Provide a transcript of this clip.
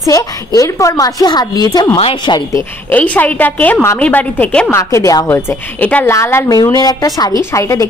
এরপর মাসি হাত দিয়েছে মায়ের শাড়িতে। এই শাড়িটাকে মামির বাড়ি থেকে মাকে দেওয়া হয়েছে। এটা লাল আর মেরুনের একটা শাড়ি। শাড়িটা।